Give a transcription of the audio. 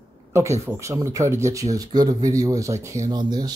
Okay, folks, I'm going to try to get you as good a video as I can on this.